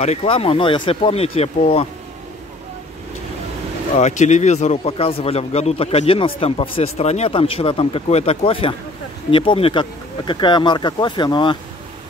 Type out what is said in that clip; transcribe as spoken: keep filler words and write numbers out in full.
Рекламу, но если помните, по телевизору показывали в году так одиннадцатом по всей стране, там что-то там какое-то кофе. Не помню, как, какая марка кофе, но.